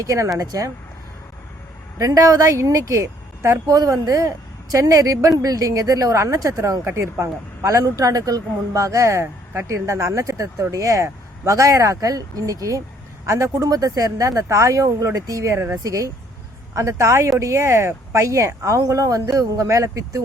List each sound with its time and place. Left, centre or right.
0.0 s speech: right
2.0 s speech: right
3.8 s speech: right
6.8 s speech: right
15.8 s speech: right